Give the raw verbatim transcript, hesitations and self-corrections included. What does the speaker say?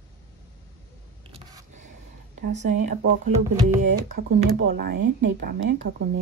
ဒါဆိုရင်အပေါ်ခလုတ်ကလေးရဲ့ခခုနင်းပေါ်လာရင်နှိပ်ပါမယ်ခခုနင်း။